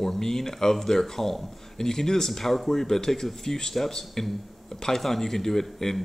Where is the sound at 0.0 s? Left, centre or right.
Centre.